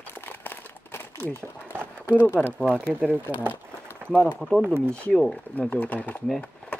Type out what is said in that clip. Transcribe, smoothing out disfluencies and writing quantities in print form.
よいしょ。袋からこう開けてるから、まだほとんど未使用の状態ですね。